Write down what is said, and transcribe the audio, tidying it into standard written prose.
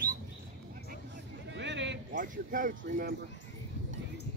Ready. Watch your coach, remember.